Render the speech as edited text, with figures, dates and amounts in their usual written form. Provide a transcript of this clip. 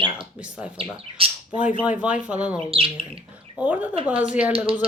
60 sayfada vay vay vay falan oldum yani. Orada da bazı yerler uzadı.